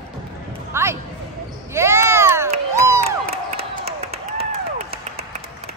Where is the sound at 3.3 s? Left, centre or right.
Right.